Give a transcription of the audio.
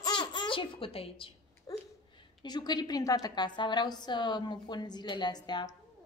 Ce ai făcut aici? Jucării prin toată casa. Vreau să mă pun zilele astea.